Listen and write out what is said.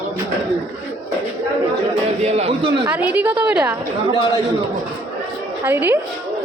R E D কত করে? R E D?